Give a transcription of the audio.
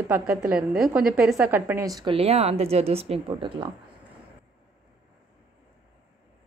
பக்கத்தில் இருந்து கொஞ்சம் பெருசாக கட் பண்ணி வச்சுருக்கோம் இல்லையா, அந்த ஜர்தோஸ் பிங்க் போட்டுக்கலாம்.